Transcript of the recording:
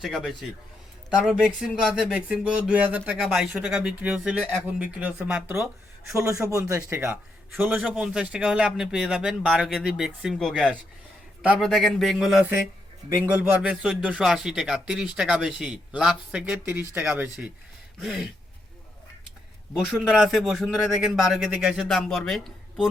টাকা বেশি। তারপর বেক্সিমকো আছে, বেক্সিমকো 2000 টাকা, 2200 টাকা বিক্রি হচ্ছিল, এখন বিক্রি হচ্ছে মাত্র 1650 টাকা। 1650 টাকা হলে আপনি পেয়ে যাবেন 12 কেজি বেক্সিমকো গ্যাস। তারপর দেখেন বেঙ্গল আছে, বেঙ্গল পড়বে 1480 টাকা, 30 টাকা বেশি, লাভ থেকে 30 টাকা বেশি। বসুন্ধরা আছে, বসুন্ধরা দেখেন 12 কেজি গ্যাসের দাম পড়বে।